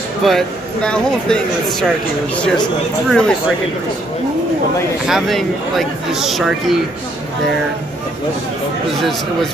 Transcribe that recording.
But that whole thing with Sharky was just really freaking cool. Having like just Sharky there was